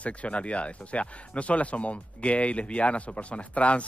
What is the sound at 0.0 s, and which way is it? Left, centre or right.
Speech, left.